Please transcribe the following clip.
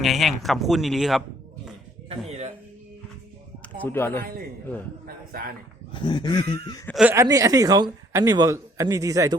ไงแห้งคำคุณนี่ลีครับ นี่แค่นี้แหละ สุดยอดเลย เออ นักศึกษานี่ เออ อันนี้ของ อันนี้บอก อันนี้ที่ใส่ทุก